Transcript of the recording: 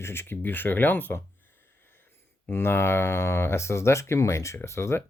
Трішечки більше глянцу. На SSD-шки менше. SSD.